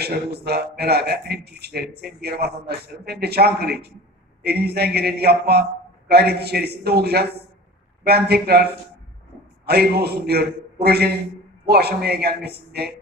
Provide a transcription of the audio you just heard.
Vatandaşlarımızla beraber hem çiftçilerimiz hem diğer vatandaşlarımız hem de Çankırı için elimizden geleni yapma gayreti içerisinde olacağız. Ben tekrar hayırlı olsun diyorum. Projenin bu aşamaya gelmesinde.